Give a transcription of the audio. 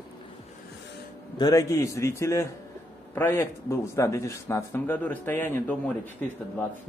Дорогие зрители, проект был сдан в 2016 году, расстояние до моря 420